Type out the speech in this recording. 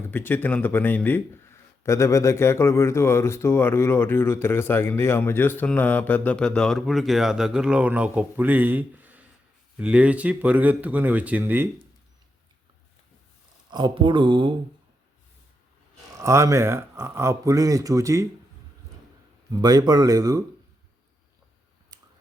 పిచ్చెత్తినంత పని అయింది. పెద్ద పెద్ద కేకలు పెడుతూ అరుస్తూ అడవిలో అటు ఇటు తిరగసాగింది. ఆమె చేస్తున్న పెద్ద పెద్ద అరుపులకి ఆ దగ్గరలో ఉన్న ఒక పులి లేచి పరుగెత్తుకుని వచ్చింది. అప్పుడు ఆమె ఆ పులిని చూచి భయపడలేదు.